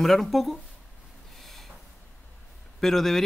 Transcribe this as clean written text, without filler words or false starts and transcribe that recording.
Demorar un poco, pero debería.